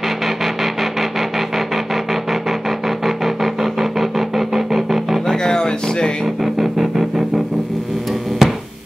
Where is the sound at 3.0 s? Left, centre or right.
Centre.